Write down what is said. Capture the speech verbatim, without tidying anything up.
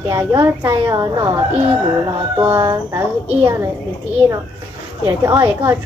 Thì doใจnó y đủ là tua tới y này thì y nó thì thì oi có.